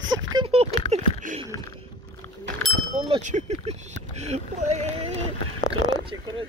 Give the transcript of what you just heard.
Sauf que Wallah, Короче.